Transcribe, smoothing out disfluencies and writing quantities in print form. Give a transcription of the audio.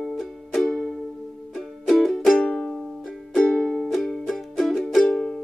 (no speech)